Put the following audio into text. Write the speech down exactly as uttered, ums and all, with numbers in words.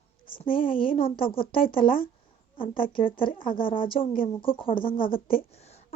ಸ್ನೇಹ ಏನು ಅಂತ ಗೊತ್ತಾಯ್ತಲ್ಲ ಅಂತ ಕೇಳ್ತಾರೆ. ಆಗ ರಾಜು ಅವನಿಗೆ ಮುಖಕ್ಕೆ ಹೊಡೆದಂಗಾಗುತ್ತೆ.